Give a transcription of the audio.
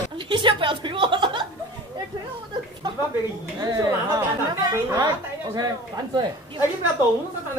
你先不要推我了，要推我我都。你把别个衣服拉到干上。来，OK，站直。哎，你不要动，噻，站。